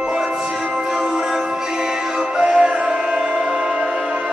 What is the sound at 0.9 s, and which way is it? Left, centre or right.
Music, centre.